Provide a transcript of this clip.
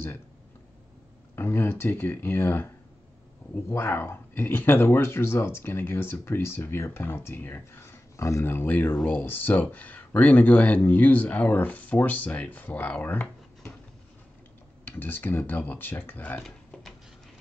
It. I'm going to take it, yeah. Wow. Yeah, the worst result's going to give us a pretty severe penalty here on the later rolls. So we're going to go ahead and use our Foresight Flower. I'm just going to double check that.